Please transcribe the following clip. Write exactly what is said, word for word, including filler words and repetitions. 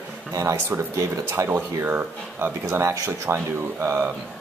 And I sort of gave it a title here uh, because I'm actually trying to um,